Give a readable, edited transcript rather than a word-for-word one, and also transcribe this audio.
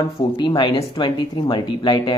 40 minus 23 multiply.